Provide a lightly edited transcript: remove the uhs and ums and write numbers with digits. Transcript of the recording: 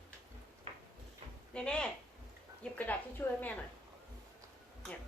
เน่ๆหยิบกระดาษทิชชู่ให้แม่หน่อย เนี่ย